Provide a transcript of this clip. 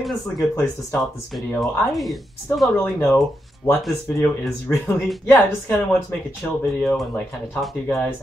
I think this is a good place to stop this video. I still don't really know what this video is really. Yeah, I just kind of want to make a chill video and like kind of talk to you guys.